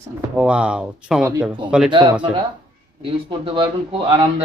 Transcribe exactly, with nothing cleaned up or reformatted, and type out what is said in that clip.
Wow, চমৎকার, solid foam আছে। Use করতে পারবেন, খুব আরামদায়ক।